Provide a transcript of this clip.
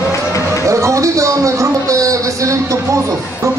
Ръководител на групата е Веселин Топузов.